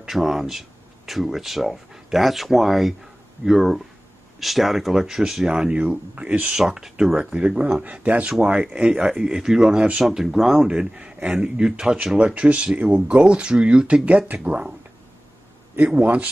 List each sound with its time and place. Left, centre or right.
0.0 s speech: centre
5.8 s speech: right
6.5 s speech: centre
7.3 s speech: centre
10.0 s speech: centre; by 14.7 s right
15.9 s speech: right